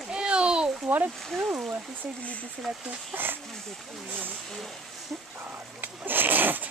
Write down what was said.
Ew. What a poo. J'essaie de lui baisser la tête.